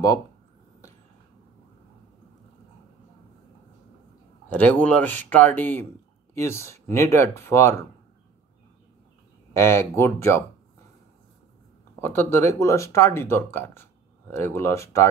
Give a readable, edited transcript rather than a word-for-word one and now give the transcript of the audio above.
Regular study is needed for a good job. অর্থাৎ regular study দরকার, regular.